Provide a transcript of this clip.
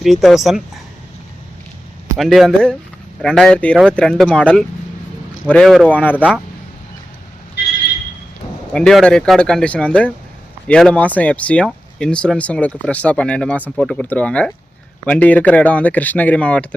3000. வண்டி வந்து 2022 மாடல், ஒரே ஒரு ஓனர் தான். வண்டியோட ரெக்கார்டு கண்டிஷன் வந்து 7 மாதம் எஃப்சியும் இன்சூரன்ஸ் உங்களுக்கு ஃப்ரெஷ்ஷாக 12 மாதம் போட்டு கொடுத்துருவாங்க. வண்டி இருக்கிற இடம் வந்து கிருஷ்ணகிரி மாவட்டத்தில்.